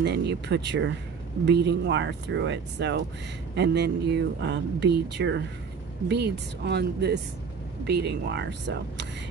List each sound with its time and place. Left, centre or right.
0.0 s speech: right